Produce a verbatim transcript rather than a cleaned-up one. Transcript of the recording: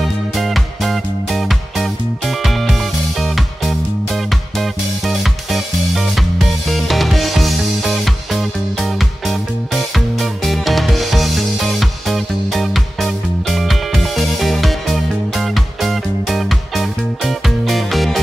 (no speech)